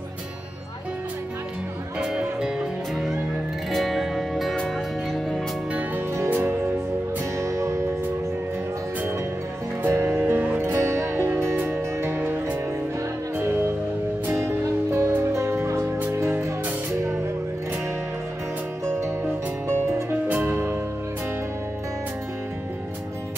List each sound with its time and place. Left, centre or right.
2.0 s music: centre
3.7 s music: centre
6.3 s music: right
7.3 s music: right
9.8 s music: right
10.6 s music: right
14.2 s music: right
16.1 s music: right
16.4 s music: right
19.7 s music: right